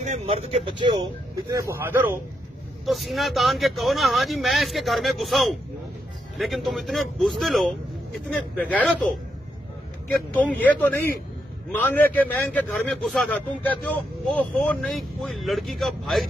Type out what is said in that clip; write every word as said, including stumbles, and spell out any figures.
इतने मर्द के बच्चे हो, इतने बहादुर हो, तो सीना तान के कहो ना, हाँ जी, मैं इसके घर में घुसा हूं। लेकिन तुम इतने बुजदिल हो, इतने बेगैरत हो कि तुम ये तो नहीं मान रहे कि मैं इनके घर में घुसा था। तुम कहते हो, ओ हो नहीं, कोई लड़की का भाई।